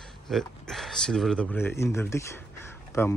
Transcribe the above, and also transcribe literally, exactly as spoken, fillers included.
Ve Silver'ı da buraya indirdik. Ben